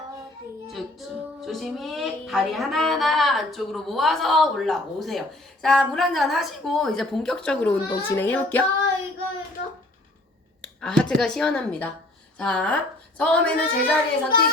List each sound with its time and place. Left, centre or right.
0.7 s music: centre
10.6 s speech: centre
12.4 s music: centre
14.3 s a woman's voice: left